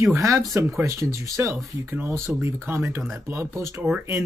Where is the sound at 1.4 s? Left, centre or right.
Right.